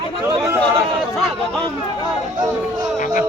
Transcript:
স্বাগতম।